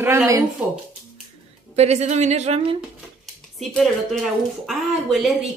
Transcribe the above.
Ramen. La UFO. Pero ese también es ramen. Sí, pero el otro era UFO. Ah, huele rico.